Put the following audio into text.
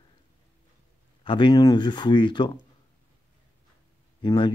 Avendone usufruito il